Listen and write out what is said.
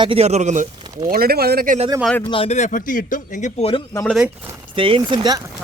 ചേർത്ത് കൊടുക്കുന്നത്. ഓൾറെഡി വഴുതനൊക്കെ എല്ലാത്തിനും മഴ കിട്ടുന്നു, അതിന്റെ ഒരു എഫക്റ്റ് കിട്ടും. എങ്കിൽ പോലും നമ്മളിത് സ്റ്റെയിൻസിന്റെ